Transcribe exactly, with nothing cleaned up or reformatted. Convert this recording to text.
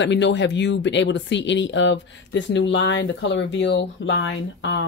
Let me know, have you been able to see any of this new line, the Color Reveal line? Um,